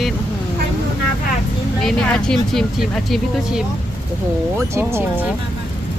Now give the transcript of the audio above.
อื้อหือ ไข่มูนาค่ะชิมเลย นี่นี่อาชิมชิมชิมอาชิมพี่ตู้ชิม โอ้โห ชิมชิมชิม